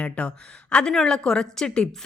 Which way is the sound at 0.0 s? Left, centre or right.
Centre.